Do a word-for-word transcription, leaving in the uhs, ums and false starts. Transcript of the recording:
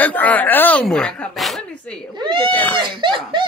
I am. When I come back, let me see it. Where you get that ring from?